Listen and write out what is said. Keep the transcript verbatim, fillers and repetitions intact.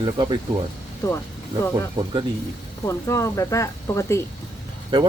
แล้วก็ไปตรวจ ตรวจ แล้ว ตรวจ ผลผลก็ดีอีก ผลก็แบบว่าปกติ แปลว่า